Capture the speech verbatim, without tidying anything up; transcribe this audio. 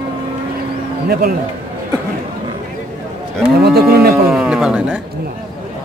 নেপাল না, এর মধ্যে কোনো নেপাল নেই। নেপাল নাই না? না।